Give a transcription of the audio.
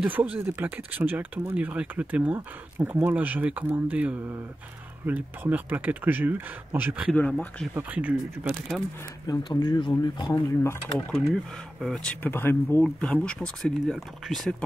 Des fois, vous avez des plaquettes qui sont directement livrées avec le témoin. Donc moi, là, j'avais commandé les premières plaquettes que j'ai eues. Bon, j'ai pris de la marque, j'ai pas pris du bas de gamme. Bien entendu, il vaut mieux prendre une marque reconnue, type Brembo. Brembo, je pense que c'est l'idéal pour Q7.